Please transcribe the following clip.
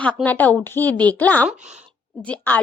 ঢাকনাটা উঠিয়ে দেখলাম যে।